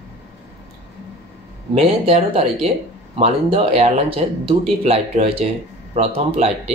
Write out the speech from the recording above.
মে 13 তারিখে মালিন্দো এয়ারলাইন্সের দুটি ফ্লাইট রয়েছে। প্রথম ফ্লাইটটি